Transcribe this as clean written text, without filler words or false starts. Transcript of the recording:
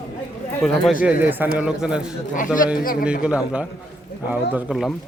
খোঁজা পাইছি, এই যে স্থানীয় লোকজনের মাধ্যমে এই জিনিসগুলো আমরা উদ্ধার করলাম।